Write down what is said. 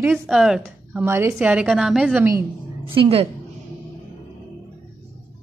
Is Earth. हमारे सियारे का नाम है ज़मीन। सिंगर।